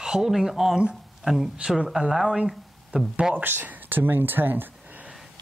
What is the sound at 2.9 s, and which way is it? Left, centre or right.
Speech, right.